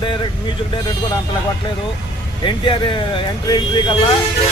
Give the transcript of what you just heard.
Music direct కూడా అంతలా కొట్టలేదు. ఎన్టీఆర్ ఎంట్రీ కల్లా.